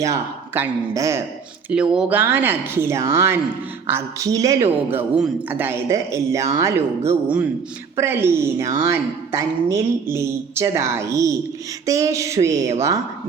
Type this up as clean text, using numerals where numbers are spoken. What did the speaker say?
കണ്ട്, ലോകാനഖിലാൻ അഖില ലോകവും, അതായത് എല്ലാ ലോകവും, പ്രലീനാൻ തന്നിൽ ലയിച്ചതായി, തേഷ്വേവ.